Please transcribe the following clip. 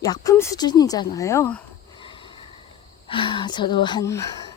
약품 수준이잖아요. 저도 한